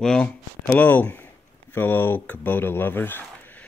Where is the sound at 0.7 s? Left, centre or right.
Left.